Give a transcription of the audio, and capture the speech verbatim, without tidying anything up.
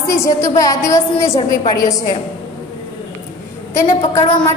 જેતુભાઈ આદિવાસીને ઝડપી પાડ્યો છે. તેને પકડવા માટે.